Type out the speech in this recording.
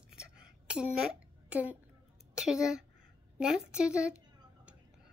To the next to the.